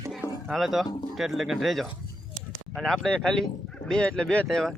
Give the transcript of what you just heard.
હાલો તો ઠેઠ લગન રહેજો. અને આપણે ખાલી બે એટલે બે થયા.